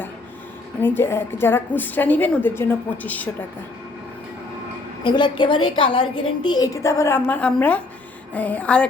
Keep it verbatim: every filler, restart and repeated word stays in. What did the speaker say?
মানে যারা খুচরা নেবেন ওদের জন্য পঁচিশশো টাকা। এগুলো একেবারে কালার গ্যারেন্টি। এটাতে আবার আমরা আর।